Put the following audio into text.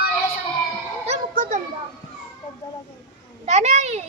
ముక్కొద్దాం. దాని.